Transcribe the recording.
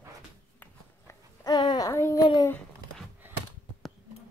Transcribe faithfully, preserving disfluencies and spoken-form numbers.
Uh, I'm gonna.